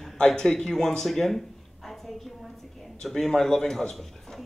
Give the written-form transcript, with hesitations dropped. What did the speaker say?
I take you once again. I take you once again. To be my loving husband.